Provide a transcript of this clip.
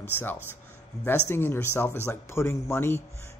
Themselves. Investing in yourself is like putting money